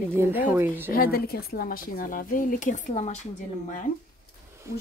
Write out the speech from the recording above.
ديال الحوايج. هذا اللي كيغسل la machine à laver، اللي كيغسل la machine ديال الماعن.